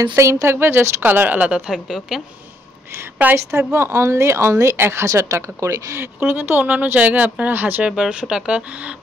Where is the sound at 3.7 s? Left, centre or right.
Right.